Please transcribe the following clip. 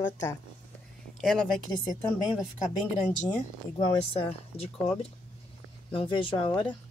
Ela tá. Ela vai crescer também, vai ficar bem grandinha, igual essa de cobre. Não vejo a hora.